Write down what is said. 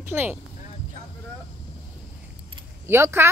Plant. I chop it up. Your car.